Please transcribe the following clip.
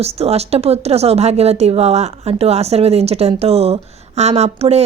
అష్టపుత్ర సౌభాగ్యవతి భవ అంటూ ఆశీర్వదించడంతో ఆమె అప్పుడే.